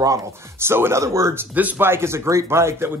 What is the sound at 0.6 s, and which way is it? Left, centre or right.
Speech, right.